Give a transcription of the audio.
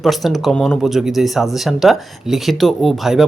Percent common উপযোগী যে সাজেশনটা লিখিত ও ভাইবা।